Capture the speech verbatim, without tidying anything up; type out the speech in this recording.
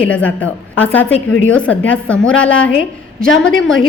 केलं जातं. असाच एक व्हिडिओ सध्या समोर आला आहे, ज्यामध्ये महिला.